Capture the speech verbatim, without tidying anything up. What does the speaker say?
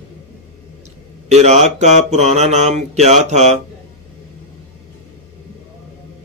Iraq का पुराना नाम क्या था?